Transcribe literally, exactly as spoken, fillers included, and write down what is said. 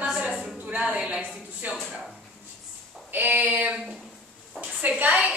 De la estructura de la institución, ¿verdad? Eh, se cae.